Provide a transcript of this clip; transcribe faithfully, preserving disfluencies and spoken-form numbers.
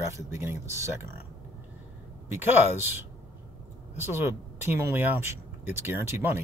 At the beginning of the second round. Because this is a team-only option. It's guaranteed money.